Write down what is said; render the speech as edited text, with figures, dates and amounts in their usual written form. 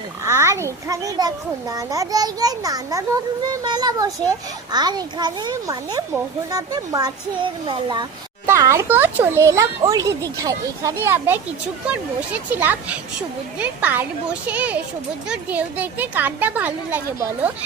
আর এখানে দেখো নানা জায়গায় নানা ধরনের মেলা বসে। আর এখানে মানে মোহনাতে মাছের মেলা। তারপর চলে এলাম ওল্ড দীঘায়। এখানে আমরা কিছুক্ষণ বসেছিলাম সমুদ্রের পাড় বসে। সমুদ্রের ঢেউ দেখতে কারটা ভালো লাগে বলো?